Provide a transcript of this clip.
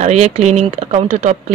நிறைய cleaning, counter top.